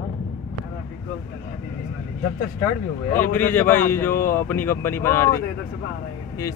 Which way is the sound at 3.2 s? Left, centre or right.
Centre.